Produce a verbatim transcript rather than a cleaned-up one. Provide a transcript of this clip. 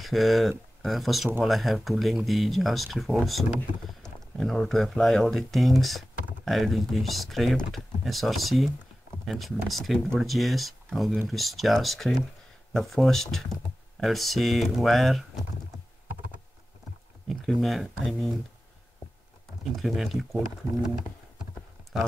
Uh, uh, first of all, I have to link the JavaScript also. In order to apply all the things, I will use the script src and it will be script dot J S. I'm going to JavaScript. The first I will say where increment, I mean increment equal to.